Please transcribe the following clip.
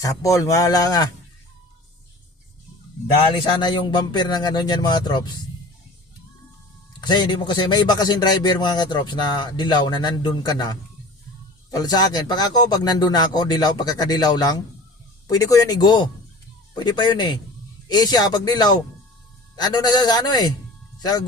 Sapol, wala nga. Dali sana yung bumper ng ano niyan, mga trops. Kasi hindi mo kasi, may iba kasing driver, mga katrops, na dilaw na nandun ka na. Tulad sa akin, pag nandun na ako, dilaw, pagkakadilaw lang, pwede ko yun i-go. Pwede pa yun eh. Eh siya, pag dilaw, ano na siya sa ano eh. Sa